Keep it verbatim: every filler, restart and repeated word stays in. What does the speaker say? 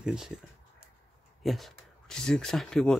You can see that. Yes, which is exactly what.